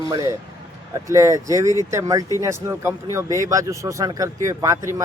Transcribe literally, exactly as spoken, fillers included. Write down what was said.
મળે. એટલે જેવી રીતે મલ્ટીનેશનલ કંપનીઓ બે બાજુ શોષણ કરતી હોય, પાંત્રીમાં.